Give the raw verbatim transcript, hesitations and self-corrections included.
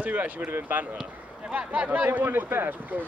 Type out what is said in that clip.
Two actually would have been banter. One is better.